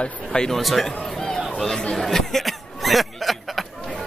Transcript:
How you doing, sir? Well, I'm doing good. Nice to meet you.